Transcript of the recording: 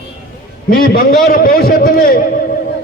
మీ బంగారు భవిష్యత్తుని.